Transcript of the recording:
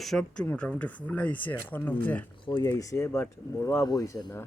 সবটু মোটামুটি ফুল আইছে এখন। কই আইছে, বাট বড় আব হইছে না।